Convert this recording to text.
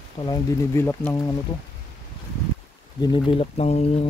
Talagang dinibilap ng ano to. Dinibilap ng